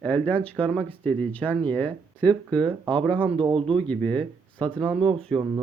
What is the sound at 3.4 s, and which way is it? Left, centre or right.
Speech, right.